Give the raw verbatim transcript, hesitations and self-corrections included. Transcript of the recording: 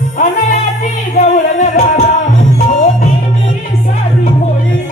अनयाची गवळण राधा होती मी साधी भोळी.